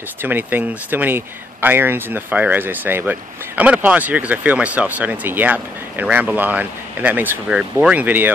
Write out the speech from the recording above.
Just too many things, too many irons in the fire, as I say. But I'm going to pause here because I feel myself starting to yap and ramble on, and that makes for a very boring video.